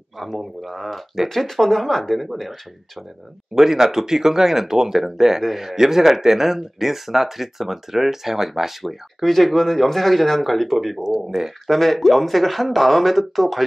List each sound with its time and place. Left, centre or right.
0.2 s speech: centre
3.5 s speech: centre
9.2 s speech: centre
11.0 s speech: centre
11.6 s speech: centre